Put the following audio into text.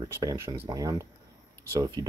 Expansions land. So if you